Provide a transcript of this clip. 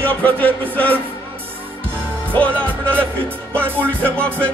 I protect myself. Oh Lord, me no left it. My bullet them a.